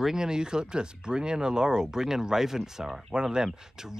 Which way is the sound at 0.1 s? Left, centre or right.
Right.